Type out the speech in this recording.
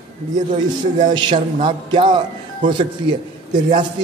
ये तो इससे ज़्यादा शर्मनाक क्या हो सकती है कि रियासती।